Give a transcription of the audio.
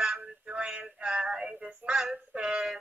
I'm doing in this month is